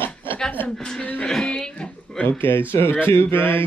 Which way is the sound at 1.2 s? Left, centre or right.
Centre.